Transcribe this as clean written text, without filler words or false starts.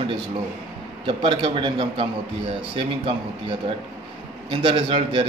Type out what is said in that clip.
Is low. जब per capita income कम होती है, सेविंग कम होती है, तो in the result there.